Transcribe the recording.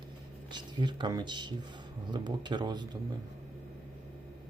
Четвірка мечів, глибокі роздуми.